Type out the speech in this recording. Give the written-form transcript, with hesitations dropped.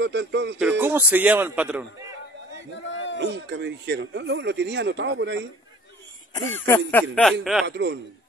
Entonces, ¿Pero cómo se llama el patrón? Nunca me dijeron. No, lo tenía anotado por ahí. Nunca me dijeron. El patrón.